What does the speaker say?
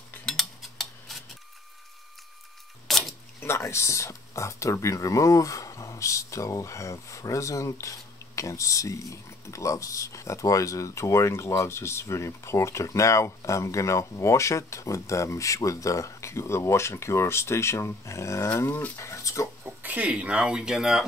Okay. Nice. After being removed, I still have resin. Can see gloves. That's why to wearing gloves is very important. Now I'm gonna wash it with the wash and cure station, and let's go. Okay, now we're gonna